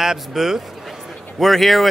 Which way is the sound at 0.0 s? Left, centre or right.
Centre.